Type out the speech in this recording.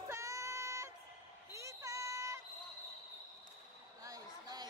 Defense! Defense! Nice, nice.